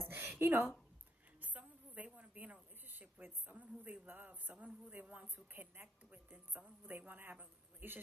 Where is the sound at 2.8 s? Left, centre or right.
Right.